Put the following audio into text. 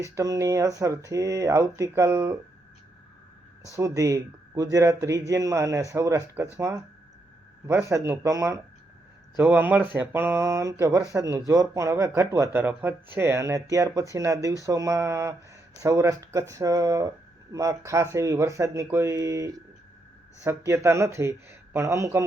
સિસ્ટમની અસરથી આવતીકાલ સુધી ગુજરાત રિજિયનમાં અને સૌરાષ્ટ્ર કચ્છમાં વરસાદનું પ્રમાણ જોવા મળશે, પણ એમ કે વરસાદનું જોર પણ હવે ઘટવા તરફ જ છે અને ત્યાર પછીના દિવસોમાં સૌરાષ્ટ્ર કચ્છમાં ખાસ એવી વરસાદની કોઈ શક્યતા નથી, પણ અમુક અમુક.